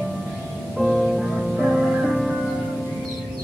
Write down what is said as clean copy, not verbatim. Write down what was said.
(no speech)